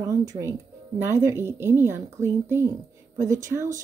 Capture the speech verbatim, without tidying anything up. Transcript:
Strong drink, neither eat any unclean thing, for the child